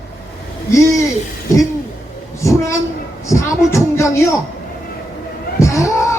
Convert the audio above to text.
이 김순환 사무총장이요, 다.